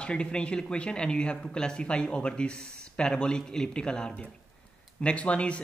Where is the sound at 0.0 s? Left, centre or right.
Centre.